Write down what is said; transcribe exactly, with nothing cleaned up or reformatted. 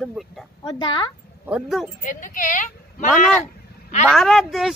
బిడ్డ. వద్దా? వద్దు. ఎందుకే? మన భారతదేశం.